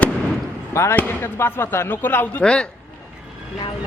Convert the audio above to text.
बाळा, एकच बास होता, नको लावू तू. ए.